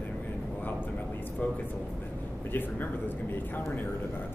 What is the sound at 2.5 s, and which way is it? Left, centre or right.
Speech, left.